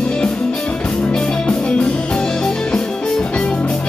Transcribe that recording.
(no speech)